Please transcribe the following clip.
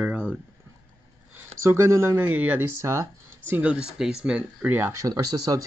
So, ganun ang nangyayari sa single displacement reaction or sa.